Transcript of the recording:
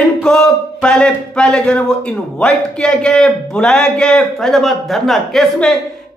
इनको पहले पहले जो है वो इनवाइट किया गया है, बुलाया गया है फैजाबाद धरना केस में।